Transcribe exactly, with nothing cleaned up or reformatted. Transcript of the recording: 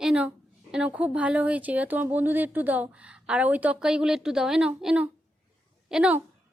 এ নাও, এ নাও, খুব ভালো হয়েছে। এবার তোমার বন্ধুদের একটু দাও, আর ওই তরকারিগুলো একটু দাও। এ নাও, এ নাও, এ নাও।